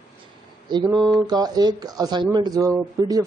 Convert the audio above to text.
इग्नू का एक असाइनमेंट जो PDF।